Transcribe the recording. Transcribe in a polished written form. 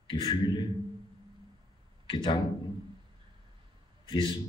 Gefühle, Gedanken, Wissen.